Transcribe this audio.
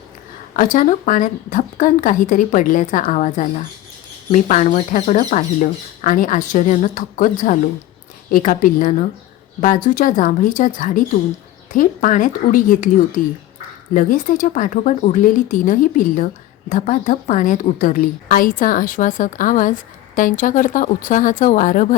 अचानक पाण्यात धपकन काहीतरी पडल्याचा आवाज आला. मी पाणवठ्याकडं पाहिलं आणि आश्चर्यानं थक्कच झालो. एका पिल्लानं बाजूच्या जांभळीच्या झाडीतून थेट पाण्यात उडी घेतली होती. लगेच त्याच्या पाठोपाठ उरलेली तीनही पिल्लं धपाधप पाण्यात उतरली. आईचा आश्वासक आवाज त्यांच्याकरता उत्साहाचं वारं.